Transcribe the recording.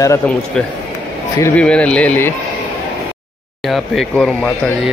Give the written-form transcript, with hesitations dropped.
आ रहा था मुझ पर, फिर भी मैंने ले ली। यहाँ पे एक और माता जी।